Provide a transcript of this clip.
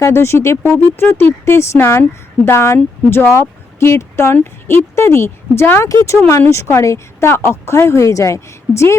একাদশীতে পবিত্র তীর্থে স্নান, দান, জপ, কীর্তন ইত্যাদি যা কিছু মানুষ করে তা অক্ষয় হয়ে যায়। যে